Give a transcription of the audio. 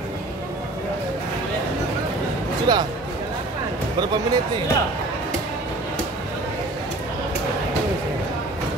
Sudah. Berapa menit nih?